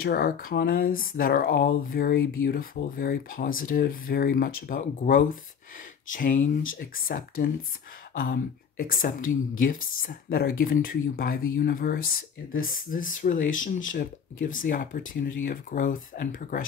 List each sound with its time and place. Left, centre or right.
0.0 s speech: left